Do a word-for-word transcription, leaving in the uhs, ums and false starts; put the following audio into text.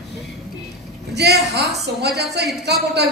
म्हणजे हा समाजाचा इतका मोठा.